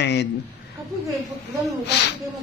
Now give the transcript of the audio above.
Kapoy kayo putlan mo, kapoy kayo.